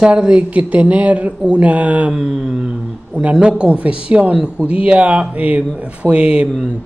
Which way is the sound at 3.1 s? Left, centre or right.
Centre.